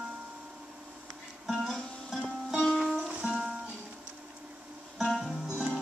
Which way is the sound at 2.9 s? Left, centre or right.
Centre.